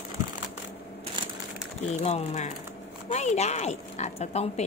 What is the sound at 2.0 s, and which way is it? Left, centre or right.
Speech, left.